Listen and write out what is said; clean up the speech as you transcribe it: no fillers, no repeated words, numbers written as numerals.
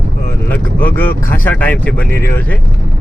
લગભગ ખાસા ટાઈમથી બની રહ્યો છે.